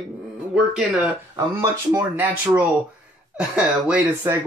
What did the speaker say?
Work in a much more natural way to segue.